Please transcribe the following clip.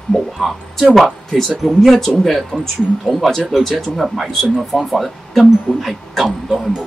無效。即係話其實用呢一種嘅咁傳統或者類似一種嘅迷信嘅方法咧，根本係救唔到佢母。